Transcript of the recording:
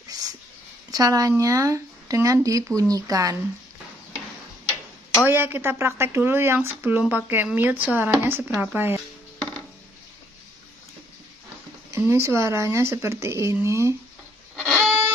Caranya dengan dibunyikan. Oh ya, kita praktek dulu yang sebelum pakai mute suaranya seberapa ya. Ini suaranya seperti ini.